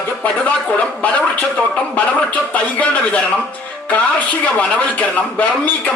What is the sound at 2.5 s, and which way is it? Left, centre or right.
Speech, centre.